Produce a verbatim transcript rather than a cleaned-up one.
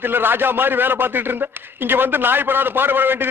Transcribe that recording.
இல்ல ராஜா மாதிரி வேலை பார்த்துட்டு இருந்தேன். இங்க வந்து நாய் படாத பாடுபட வேண்டியது.